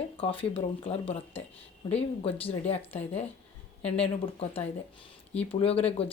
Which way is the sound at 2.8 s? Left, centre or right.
Centre.